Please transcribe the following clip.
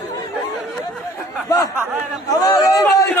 বাহ, আমার এই ভাই।